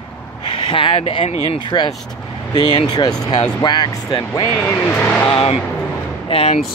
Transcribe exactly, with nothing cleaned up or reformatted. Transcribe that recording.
Had an interest. The interest has waxed and waned. Um, and